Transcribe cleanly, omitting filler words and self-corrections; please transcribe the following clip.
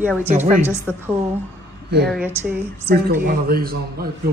Yeah, we did from just the pool area too. Same view. We've got one of these on.